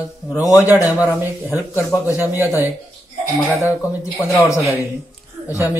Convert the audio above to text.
रंगोवच्या टायमार आमी हेल्प करपाक अशें आमी येता. एक म्हाका आतां कमी ती 15 वर्सां जाली अशें आमी.